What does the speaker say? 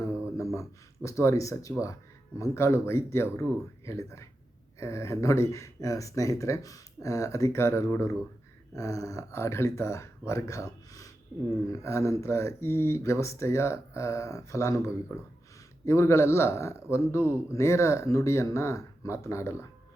ನಮ್ಮ ಉಸ್ತುವಾರಿ ಸಚಿವ ಮಂಕಾಳು ವೈದ್ಯ ಅವರು ಹೇಳಿದ್ದಾರೆ. ನೋಡಿ ಸ್ನೇಹಿತರೆ, ಅಧಿಕಾರರೂಢರು, ಆಡಳಿತ ವರ್ಗ, ಆನಂತರ ಈ ವ್ಯವಸ್ಥೆಯ ಫಲಾನುಭವಿಗಳು, ಇವರುಗಳೆಲ್ಲ ಒಂದು ನೇರ ನುಡಿಯನ್ನು ಮಾತನಾಡಲ್ಲ.